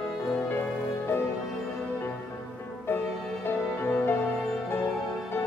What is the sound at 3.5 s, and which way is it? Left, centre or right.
Music, left.